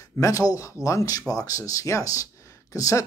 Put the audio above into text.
Metal lunchboxes, yes. Cassette.